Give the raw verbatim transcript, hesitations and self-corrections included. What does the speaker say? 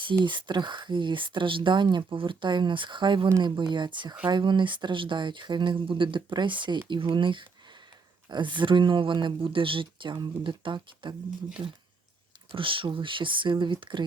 Всі страхи, страждання повертаю в нас. Хай вони бояться, хай вони страждають, хай в них буде депресія і в них зруйноване буде життя. Буде так і так буде. Прошу вищі сили, відкрити.